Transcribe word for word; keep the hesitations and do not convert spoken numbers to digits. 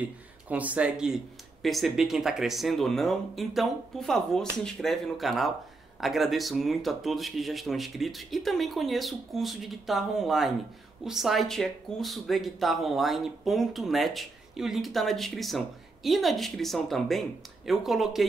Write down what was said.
Consegue perceber quem está crescendo ou não. Então, por favor, se inscreve no canal. Agradeço muito a todos que já estão inscritos e também conheço o curso de guitarra online. O site é curso de guitarra online ponto net e o link está na descrição. E na descrição também eu coloquei